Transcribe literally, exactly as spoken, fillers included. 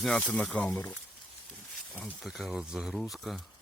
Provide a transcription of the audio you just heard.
Зняти на камеру. Ось така от загрузка.